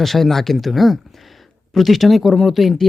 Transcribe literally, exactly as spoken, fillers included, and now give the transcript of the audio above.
না কিন্তু, হ্যাঁ। প্রতিষ্ঠানে কর্মরত এনটিআর।